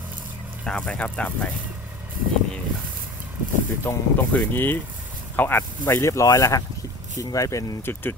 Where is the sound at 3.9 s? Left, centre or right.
Left.